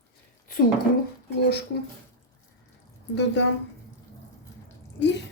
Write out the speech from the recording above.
Цукру ложку додам. І